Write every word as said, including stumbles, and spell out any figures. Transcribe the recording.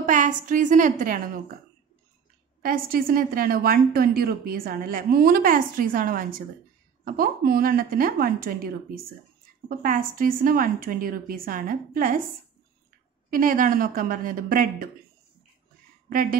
പാസ്ട്രീസിന് എത്രയാണ് നോക്കാം. പാസ്ട്രീസിന് എത്രയാണ്? One twenty rupees ആണ് അല്ലേ? മൂന്ന് പാസ്ട്രീസ് ആണ് വാങ്ങിച്ചത്. അപ്പോൾ മൂന്നെണ്ണത്തിന് one twenty rupees. അപ്പോൾ പാസ്ട്രീസിന് one twenty rupees ആണ്. പ്ലസ് പിന്നെ ഏതാണ് നോക്കാൻ പറഞ്ഞത്? ബ്രെഡും. ബ്രെഡിന്.